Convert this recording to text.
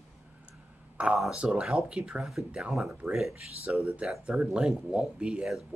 So it'll help keep traffic down on the bridge so that that third link won't be as